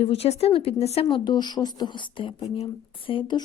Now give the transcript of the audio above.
Ліву частину піднесемо до шостого степеня. Цей до